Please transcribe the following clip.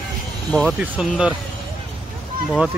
बहुत ही सुंदर, बहुत ही।